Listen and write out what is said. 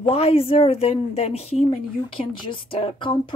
Wiser than him, and you can just